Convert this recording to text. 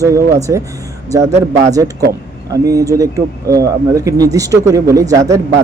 জায়গাও আছে যাদের বাজেট কম। আমি যদি একটু আপনাদেরকে নির্দিষ্ট করে বলি, যাদের